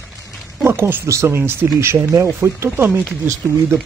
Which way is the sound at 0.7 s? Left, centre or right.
Right.